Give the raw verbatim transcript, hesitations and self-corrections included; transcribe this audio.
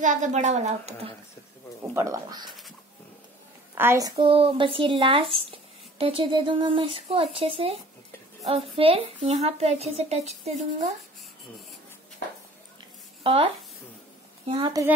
ज्यादा बड़ा वाला होता था, वो बड़ा वाला। आ इसको बस ये लास्ट टच दे दूंगा मैं इसको अच्छे से, और फिर यहाँ पे अच्छे से टच दे दूंगा, और यहाँ पे।